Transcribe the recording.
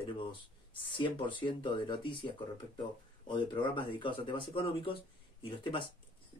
Tenemos 100% de noticias con respecto o de programas dedicados a temas económicos y los temas.